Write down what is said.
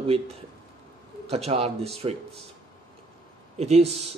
With Cachar districts. It is